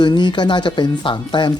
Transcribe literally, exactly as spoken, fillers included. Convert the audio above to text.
นี่ก็น่าจะเป็น สาม แต้ม